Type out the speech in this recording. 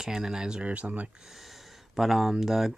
Canonizer or something. But the